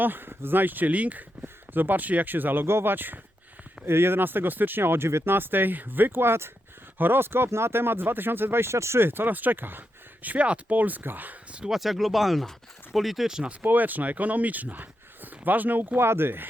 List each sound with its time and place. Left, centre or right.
0.0 s speech: right
2.6 s speech: right
3.8 s speech: right
9.0 s speech: right
10.2 s speech: right
11.7 s speech: centre
13.2 s speech: centre
13.5 s speech: right
16.0 s speech: right